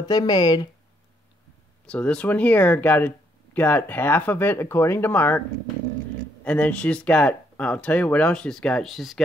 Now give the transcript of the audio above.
They made. So this one here got half of it according to Mark. And then she's got, I'll tell you what else she's got. She's